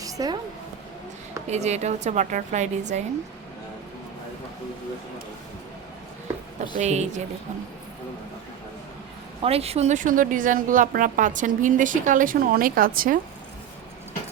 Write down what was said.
এই যে এটা হচ্ছে বাটারফ্লাই ডিজাইন। তারপরে এই যে দেখুন, অনেক সুন্দর সুন্দর ডিজাইনগুলো আপনারা পাচ্ছেন। ভিনদেশি কালেকশন অনেক আছে।